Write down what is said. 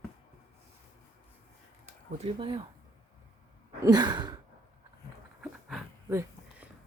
어딜 봐요? 왜?